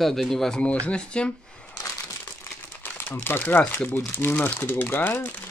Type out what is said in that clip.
До невозможности. Покраска будет немножко другая.